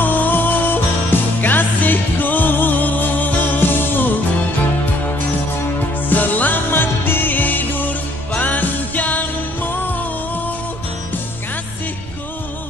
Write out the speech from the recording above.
Kasihku. Selamat tidur panjangmu, kasihku.